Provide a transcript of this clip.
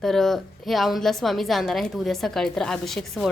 तर हे औंधला स्वामी जाणार आहेत उद्या सकाळी, तर अभिषेक.